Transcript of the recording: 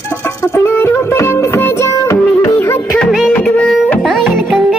अपना रूप रंग सजाऊं, मेहंदी हाथों में लगवाऊं, पायल कंगन।